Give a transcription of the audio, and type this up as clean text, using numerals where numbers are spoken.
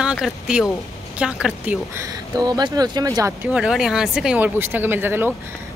क्या करती हो, क्या करती हो? तो बस मैं सोच रही हूँ मैं जाती हूँ फटाफट यहाँ से, कहीं और पूछते हैं अगर मिल जाते लोग।